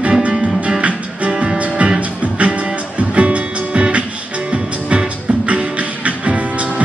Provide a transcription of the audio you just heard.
(no speech)